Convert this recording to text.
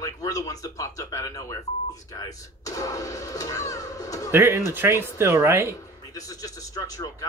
Like we're the ones that popped up out of nowhere. These guys. They're in the train still, right? This is just a structural guy.